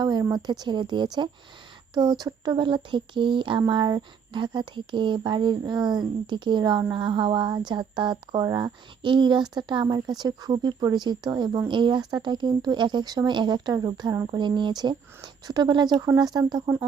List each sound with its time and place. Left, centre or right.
0.0 s speech: centre